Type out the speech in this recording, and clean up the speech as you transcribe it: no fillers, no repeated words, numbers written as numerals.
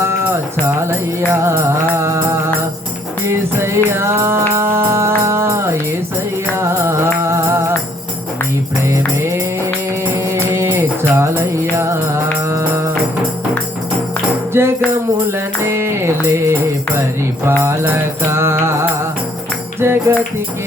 చాలయ్యా. యేసయ్యా, యేసయ్యా, నీ ప్రేమే చాలయ్యా. జగముల నేలే పరిపాలక, జగతికి.